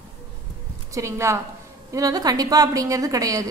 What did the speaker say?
சரிங்களா? இதில் வந்து கண்டிப்பாக அப்படிங்கிறது கிடையாது.